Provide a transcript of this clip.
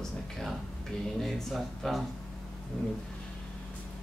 Kell pi négyzettel. Úgy.